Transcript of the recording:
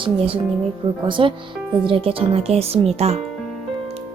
예수님의 볼 것을 그들에게 전하게 했습니다.